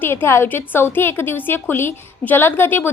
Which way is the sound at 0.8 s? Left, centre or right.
Left.